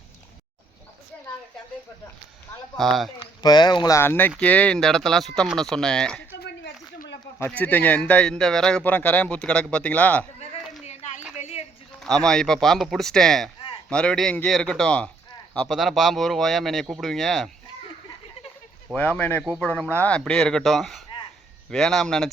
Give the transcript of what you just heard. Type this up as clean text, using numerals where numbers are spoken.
இப்போ உங்களை அன்னைக்கே இந்த இடத்தெல்லாம் சுத்தம் பண்ண சொன்னேன், வச்சுட்டீங்க. இந்த விறகு பூரா கரையான் பூத்து கிடக்கு பார்த்தீங்களா? ஆமாம், இப்போ பாம்பு பிடிச்சிட்டேன். மறுபடியும் இங்கேயே இருக்கட்டும். அப்போ தானே பாம்பு வரும். ஓயாமல் என்னைய கூப்பிடுவீங்க. ஓயாமல் என்னைய கூப்பிடணும்னா இப்படியே இருக்கட்டும். வேணாம்னு நினச்சி.